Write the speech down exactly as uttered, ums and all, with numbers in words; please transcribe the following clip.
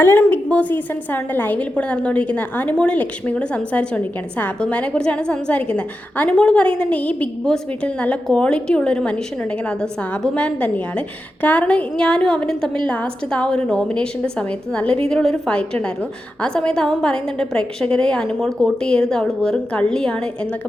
Malayalam big boss season സെവന്റെ ലൈവിൽ ഇപ്പോൾ നടന്നുകൊണ്ടിരിക്കുന്ന അനുമോളും ലക്ഷ്മിയും കൂടെ സംസാരിച്ചുകൊണ്ടിരിക്കുകയാണ്. സാബുമാനെ കുറിച്ചാണ് സംസാരിക്കുന്നത്. അനുമോൾ പറയുന്നുണ്ട്, ഈ ബിഗ് ബോസ് വീട്ടിൽ നല്ല ക്വാളിറ്റി ഉള്ളൊരു മനുഷ്യനുണ്ടെങ്കിൽ അത് സാബുമോൻ തന്നെയാണ്. കാരണം ഞാനും അവനും തമ്മിൽ ലാസ്റ്റ് ആ ഒരു നോമിനേഷന്റെ സമയത്ത് നല്ല രീതിയിലുള്ളൊരു ഫൈറ്റ് ഉണ്ടായിരുന്നു. ആ സമയത്ത് അവൻ പറയുന്നുണ്ട്, പ്രേക്ഷകരെ അനുമോൾ കോട്ട് ചെയ്യരുത്, അവൾ വെറും കള്ളിയാണ് എന്നൊക്കെ.